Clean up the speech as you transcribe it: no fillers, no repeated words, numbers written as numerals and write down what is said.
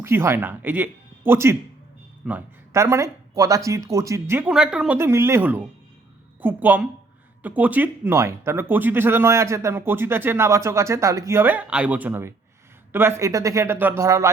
সুখী হয় না, এই যে কচিত নয়, তার মানে কদাচিৎ, কচিত যে কোনো একটার মধ্যে মিললেই হলো, খুব কম। তো কচিত নয়, তার মানে কচিতের সাথে নয় আছে, তার মানে কচিত আছে, নাবাচক আছে, তাহলে কি হবে? আইবচন হবে। তো ব্যাস, এটা দেখে এটা ধরা হলো।